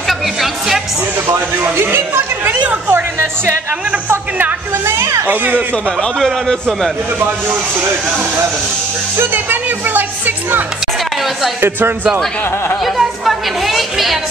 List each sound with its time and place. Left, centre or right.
0.1 s music: centre
1.8 s a sound: right
2.9 s speech: right
4.8 s a child's voice: right
5.2 s speech: right
6.1 s a man's voice: centre
7.2 s speech: right
9.1 s music: right
12.8 s chatter: centre